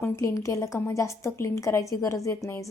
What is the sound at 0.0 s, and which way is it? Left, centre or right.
A woman's voice, left.